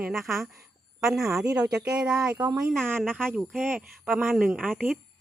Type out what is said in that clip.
เนี่ยนะคะ ปัญหาที่เราจะแก้ได้ก็ไม่นานนะคะ อยู่แค่ประมาณ1อาทิตย์